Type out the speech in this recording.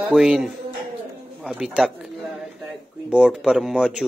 Queen अभी तक board पर मौजूद।